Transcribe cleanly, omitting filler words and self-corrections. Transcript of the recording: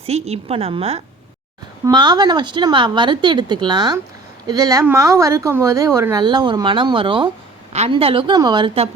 இப்போ நம்ம மாவை ஃபஸ்ட்டு நம்ம வறுத்து எடுத்துக்கலாம். இதில் மாவு வறுக்கும் போதே ஒரு நல்ல ஒரு மணம் வரும். அந்த அளவுக்கு நம்ம வறுத்தா.